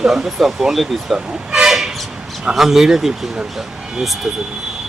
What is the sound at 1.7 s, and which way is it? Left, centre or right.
Train, centre.